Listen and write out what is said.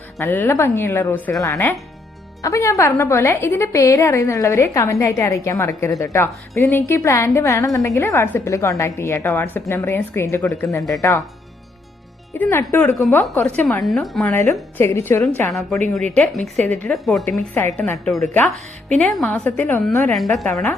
നല്ല ഭംഗിയുള്ള റോസുകളാണ്. അപ്പൊ ഞാൻ പറഞ്ഞ പോലെ ഇതിന്റെ പേര് അറിയുന്നുള്ളവര് കമന്റ് ആയിട്ട് അറിയിക്കാൻ മറക്കരുത് കേട്ടോ. പിന്നെ നിങ്ങൾക്ക് ഈ പ്ലാന്റ് വേണമെന്നുണ്ടെങ്കിൽ വാട്സപ്പിൽ കോൺടാക്ട് ചെയ്യാം കേട്ടോ. വാട്സപ്പ് നമ്പർ ഞാൻ സ്ക്രീനിൽ കൊടുക്കുന്നുണ്ട് കേട്ടോ. ഇത് നട്ടു കൊടുക്കുമ്പോൾ കുറച്ച് മണ്ണും മണലും ചകിരിച്ചോറും ചാണകപ്പൊടിയും കൂടിയിട്ട് മിക്സ് ചെയ്തിട്ട് പോട്ടി മിക്സ് ആയിട്ട് നട്ടു കൊടുക്കുക. പിന്നെ മാസത്തിൽ ഒന്നോ രണ്ടോ തവണ